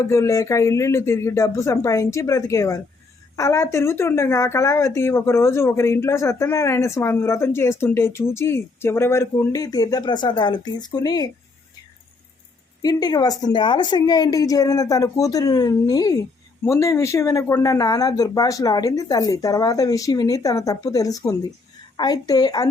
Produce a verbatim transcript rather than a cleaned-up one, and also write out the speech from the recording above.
లేక ఇల్లు తిరిగి డబ్బు సంపాదించి బ్రతికేవారు. అలా తిరుగుతుండగా కళావతి ఒకరోజు ఒకరి ఇంట్లో సత్యనారాయణ స్వామి వ్రతం చేస్తుంటే చూచి చివరి వరకు ఉండి తీర్థప్రసాదాలు తీసుకుని ఇంటికి వస్తుంది. ఆలస్యంగా ఇంటికి చేరిన తన కూతురిని ముందు విషయం వినకుండా నానా దుర్భాషలు ఆడింది తల్లి. తర్వాత విషయం విని తన తప్పు తెలుసుకుంది. అయితే.